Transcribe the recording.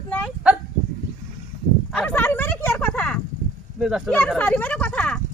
নাই। আরে সারি মেরে কি আর কথা? মেজাজটা কি আর সারি মেরে কথা?